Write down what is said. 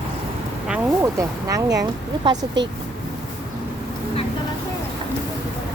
หนังงูแต่หนังหยังหรือพลาสติก หนังจระเข้